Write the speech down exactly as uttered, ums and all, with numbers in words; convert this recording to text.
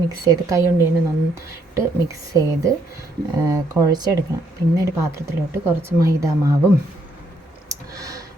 Mix ചെയ്ത് കൈ കൊണ്ട് തന്നെ നന്നായിട്ട് മിക്സ് ചെയ്ത് കുഴച്ചെടുക്കണം. പിന്നെ ഒരു പാത്രത്തിലോട്ട് കുറച്ച് മൈദ മാവും.